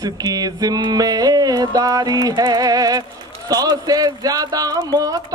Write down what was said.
की जिम्मेदारी है। 100 से ज्यादा मौत।